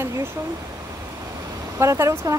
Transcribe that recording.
Usually. But I thought it was going to